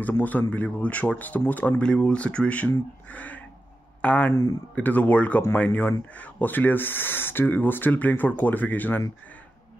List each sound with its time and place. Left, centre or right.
0.0 s speech: left
3.1 s a sound: centre
4.0 s speech: centre
4.3 s speech: left
4.7 s speech: centre